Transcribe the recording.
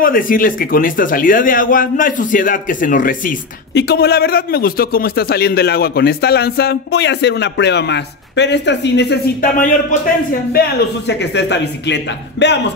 Debo decirles que con esta salida de agua no hay suciedad que se nos resista. Y como la verdad me gustó cómo está saliendo el agua con esta lanza, voy a hacer una prueba más. Pero esta sí necesita mayor potencia. Vean lo sucia que está esta bicicleta. Veamos.